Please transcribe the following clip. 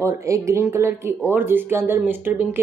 और एक green colour की और जिसके अंदर मिस्टर बीन के।